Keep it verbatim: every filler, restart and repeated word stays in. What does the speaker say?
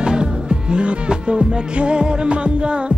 रब तो मैं खैर मंगा।